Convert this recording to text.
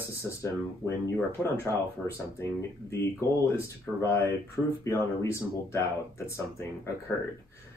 System, when you are put on trial for something, the goal is to provide proof beyond a reasonable doubt that something occurred.